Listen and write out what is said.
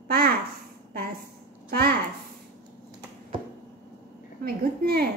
Pass, pass, pass. Oh my goodness.